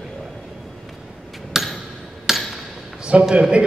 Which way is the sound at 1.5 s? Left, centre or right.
Centre.